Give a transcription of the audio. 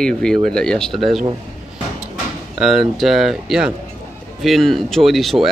Previewed it yesterday as well. And yeah, if you enjoy these sort of